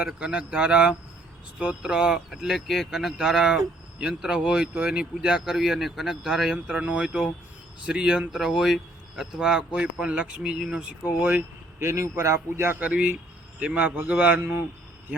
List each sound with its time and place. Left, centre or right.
0.0 s speech: centre
11.2 s a man's voice: right
11.8 s a man's voice: right
12.8 s a man's voice: centre